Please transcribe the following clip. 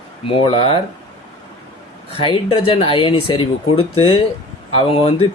Molar hydrogen அயனி செறிவு கொடுத்து அவங்க வந்து.